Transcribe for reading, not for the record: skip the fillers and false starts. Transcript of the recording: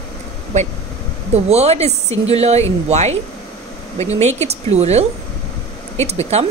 When the word is singular in Y, when you make it plural, it becomes